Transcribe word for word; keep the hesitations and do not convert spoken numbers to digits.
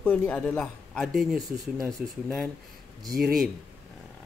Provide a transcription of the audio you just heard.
Ni adalah adanya susunan-susunan jirim.